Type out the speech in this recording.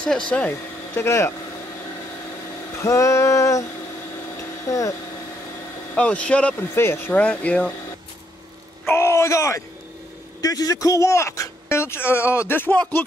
What's that say? Check it out. Oh, shut up and fish, right? Yeah. Oh my God! This is a cool walk. This walk looks